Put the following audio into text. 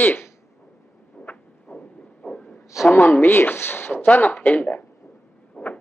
If someone meets such an offender,